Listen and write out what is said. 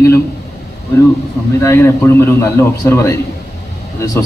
ഒരു സംവിധായകൻ എപ്പോഴും ഒരു നല്ല ഒബ്സർവർ ആയിരിക്കും. അത്.